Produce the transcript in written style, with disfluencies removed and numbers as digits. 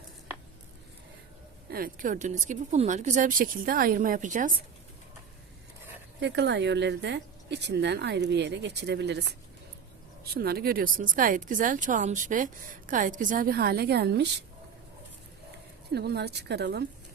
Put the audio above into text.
Evet, gördüğünüz gibi bunları güzel bir şekilde ayırma yapacağız. Ve gladyörleri de içinden ayrı bir yere geçirebiliriz. Şunları görüyorsunuz, gayet güzel çoğalmış ve gayet güzel bir hale gelmiş. Şimdi bunları çıkaralım.